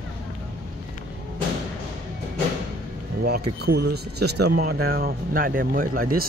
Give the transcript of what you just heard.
Milwaukee coolers, just them all down, not that much. Like this.